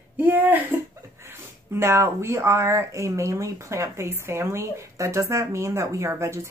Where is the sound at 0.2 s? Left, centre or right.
Right.